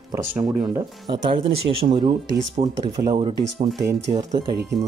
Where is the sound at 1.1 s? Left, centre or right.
Right.